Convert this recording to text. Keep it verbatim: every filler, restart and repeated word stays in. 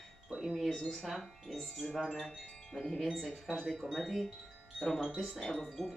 Bo imię Jezusa jest wzywane mniej więcej w każdej komedii romantycznej albo w głupiej.